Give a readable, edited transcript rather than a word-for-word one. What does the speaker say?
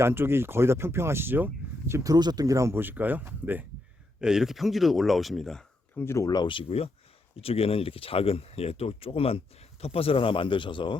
안쪽이 거의 다 평평하시죠? 지금 들어오셨던 길 한번 보실까요? 네, 이렇게 평지로 올라오십니다. 평지로 올라오시고요. 이쪽에는 이렇게 작은 또 조그만 텃밭을 하나 만드셔서.